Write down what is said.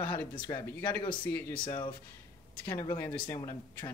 How to describe it. You got to go see it yourself to kind of really understand what I'm trying.